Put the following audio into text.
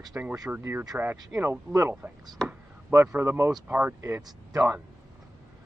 Extinguisher, gear tracks, you know, little things. But for the most part, it's done.